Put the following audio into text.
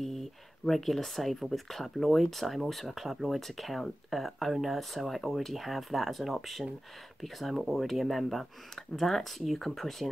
Regular saver with Club Lloyds. I'm also a Club Lloyds account owner, so I already have that as an option because I'm already a member. That you can put in.